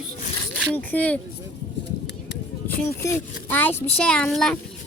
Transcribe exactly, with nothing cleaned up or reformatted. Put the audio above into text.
Çünkü çünkü daha hiçbir şey anla.